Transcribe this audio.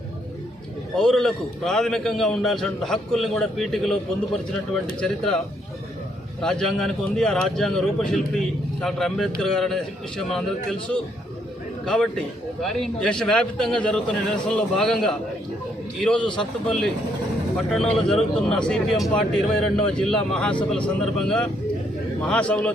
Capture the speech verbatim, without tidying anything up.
పౌరులకు ప్రాథమికంగా ఉండాల్సిన హక్కుల్ని కూడా పీఠికలో పొందుపరిచినటువంటి చరిత్ర రాజ్యాంగానికి ఉంది. ఆ రాజ్యాంగ రూపశిల్పి డాక్టర్ అంబేద్కర్ గారు అనే విషయం మనందరికీ తెలుసు. కాబట్టి దేశవ్యాప్తంగా జరుగుతున్న నిరసనలో భాగంగా ఈరోజు సత్తుపల్లి పట్టణంలో జరుగుతున్న సిపిఎం పార్టీ ఇరవై రెండవ జిల్లా మహాసభల సందర్భంగా మహాసభలో.